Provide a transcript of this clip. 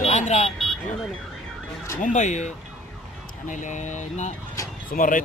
ಆಂಧ್ರ, ಮುಂಬೈ, ಆಮೇಲೆ ಇನ್ನು ಸುಮಾರು.